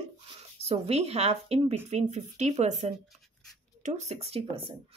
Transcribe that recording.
So we have in between 50% to 60%.